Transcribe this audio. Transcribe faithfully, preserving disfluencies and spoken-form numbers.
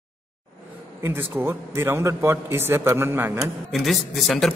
In this core, the rounded part is a permanent magnet. In this, the center